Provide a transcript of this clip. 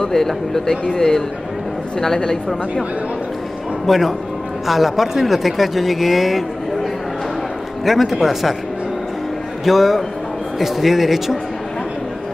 De las bibliotecas y de los profesionales de la información. Bueno, a la parte de bibliotecas yo llegué realmente por azar. Yo estudié Derecho.